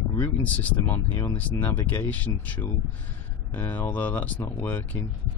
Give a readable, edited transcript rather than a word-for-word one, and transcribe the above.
Routing system on here on this navigation tool, although that's not working.